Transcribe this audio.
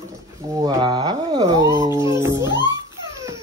¡Guau!